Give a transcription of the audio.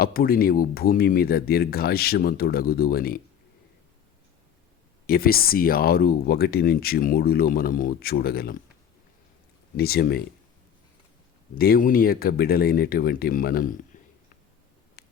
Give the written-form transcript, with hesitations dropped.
అప్పుడు నీవు భూమి మీద దీర్ఘాయుష్మంతుడగుదువని ఎఫెసీ 6:1-3లో మనము చూడగలం. నిజమే, దేవుని యొక్క బిడలైనటువంటి మనం.